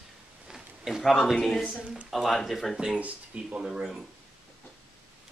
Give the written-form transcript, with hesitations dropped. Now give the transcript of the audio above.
And probably means Optimism. a lot of different things to people in the room.